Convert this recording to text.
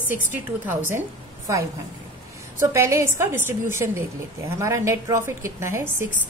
62,500। सो पहले इसका डिस्ट्रीब्यूशन देख लेते हैं। हमारा नेट प्रॉफिट कितना है? 6।